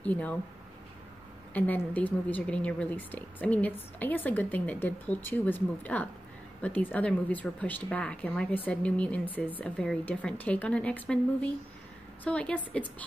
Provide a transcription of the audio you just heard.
You know, and then these movies are getting new release dates. I mean, it's, I guess, a good thing that Deadpool 2 was moved up, but these other movies were pushed back. And like I said, New Mutants is a very different take on an X-Men movie. So I guess it's